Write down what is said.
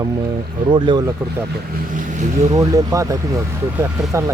Road लेवलला करतो आपण. हे रोड लेवल पाहताय तुम्ही, तो ट्रॅक्टर चालला.